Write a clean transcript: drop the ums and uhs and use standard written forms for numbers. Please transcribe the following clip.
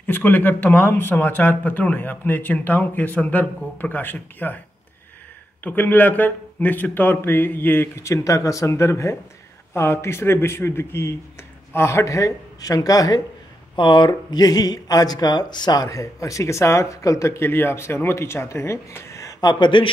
इसको लेकर तमाम समाचार पत्रों ने अपने चिंताओं के संदर्भ को प्रकाशित किया है। तो कुल मिलाकर निश्चित तौर पे ये एक चिंता का संदर्भ है, तीसरे विश्व युद्ध की आहट है, शंका है और यही आज का सार है। और इसी के साथ कल तक के लिए आपसे अनुमति चाहते हैं। आपका दिन।